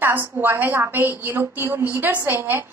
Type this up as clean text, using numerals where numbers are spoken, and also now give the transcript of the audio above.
Task हुआ है जहाँ पे ये लोग तीनों लीडर्स रहे हैं।